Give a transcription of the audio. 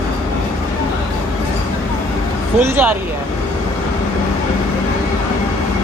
Full जा रही है।